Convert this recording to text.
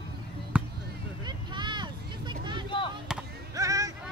Good pass, just like that.